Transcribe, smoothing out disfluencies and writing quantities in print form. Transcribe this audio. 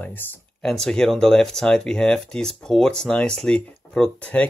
And so here on the left side we have these ports nicely protected.